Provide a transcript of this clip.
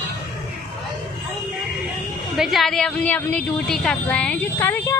बेचारे अपनी अपनी ड्यूटी कर रहे हैं। जो कर क्या।